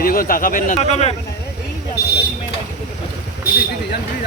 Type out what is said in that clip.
এদিকে তাকাবেন না। তাকাবেন।